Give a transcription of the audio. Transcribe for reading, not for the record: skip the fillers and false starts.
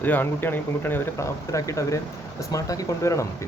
അത് ആൺകുട്ടിയാണെങ്കിൽ പെൺകുട്ടിയാണെങ്കിൽ അവരെ പ്രാപ്തരാക്കിയിട്ട് അവരെ സ്മാർട്ടാക്കി കൊണ്ടുവരണം.